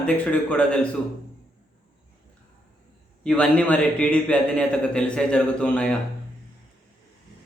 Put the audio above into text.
అధ్యక్షుడికి కూడా తెలుసు. ఇవన్నీ మరి టీడీపీ అధినేతకు తెలిసే జరుగుతున్నాయా?